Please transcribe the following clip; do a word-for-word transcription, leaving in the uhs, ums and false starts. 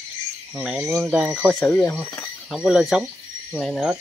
Thằng này em đang khó xử, em không có lên sóng. Này nữa.